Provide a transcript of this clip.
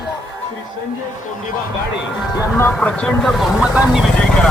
श्री संजय कोंडीबा गाडे यांना प्रचंड बहुमतांनी विजयी करा.